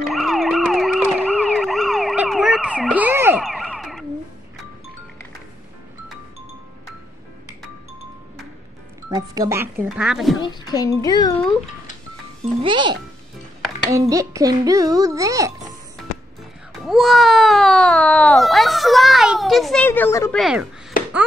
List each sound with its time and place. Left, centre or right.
0.1 s emergency vehicle: centre
9.1 s a child's voice: centre
10.4 s a child's voice: centre
12.6 s a child's voice: centre
16.8 s a child's voice: centre